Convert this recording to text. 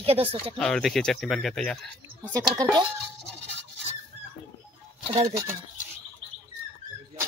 ठीक है दोस्तों, चटनी। और देखिए चटनी बन के तैयार। ऐसे कर करके रख देते हैं।